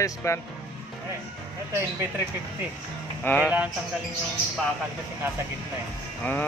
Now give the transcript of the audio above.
Yes, ban. Eh, ito yung B350. Kailangan tanggalin yung bakal kasi nasa gitna eh.